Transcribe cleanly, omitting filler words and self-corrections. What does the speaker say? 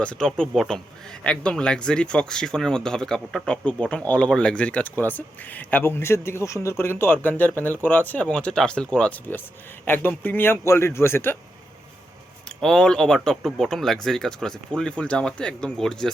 আছে, top to bottom একদম luxury Fox শিফনের মধ্যে হবে কাপড়টা। Top to bottom all over luxury কাজ করা আছে এবং নিচের দিকে খুব সুন্দর করে কিন্তু অর্গানজার প্যানেল করা আছে এবং হচ্ছে টার্সেল করা আছে ভিউয়ার্স। একদম প্রিমিয়াম কোয়ালিটির ড্রেস এটা, all over top to bottom luxury কাজ করা আছে, ফুললি ফুল জামাতে একদম গর্জিয়াস।